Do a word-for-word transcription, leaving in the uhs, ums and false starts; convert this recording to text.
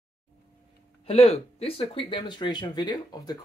Hello, this is a quick demonstration video of the